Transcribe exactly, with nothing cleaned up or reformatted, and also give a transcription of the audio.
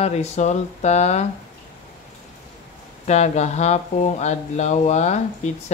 Resulta kagahapong adlaw, petsa.